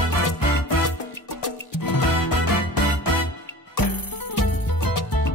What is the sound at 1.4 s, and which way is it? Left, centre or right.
Music, left.